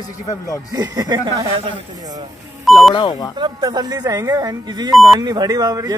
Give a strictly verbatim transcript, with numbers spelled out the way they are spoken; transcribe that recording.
Sixty five vlogs. ऐसा कुछ नहीं होगा, लौड़ा होगा। मतलब तसल्ली से आएंगे, किसी की गांड नहीं भरी बाबरी। ये।